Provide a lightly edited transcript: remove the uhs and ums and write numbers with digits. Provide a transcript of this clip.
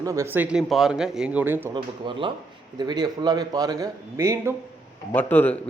வெப்சைட்லேயும் பாருங்கள், எங்களுடையும் தொடர்புக்கு வரலாம். இந்த வீடியோ ஃபுல்லாகவே பாருங்கள். மீண்டும் மற்றொரு.